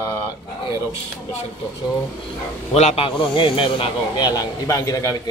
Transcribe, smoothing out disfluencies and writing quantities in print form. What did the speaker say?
Aerox version 2. So wala pa ako noon. Ngayon meron na ako. Kaya lang iba ang ginagamit ko.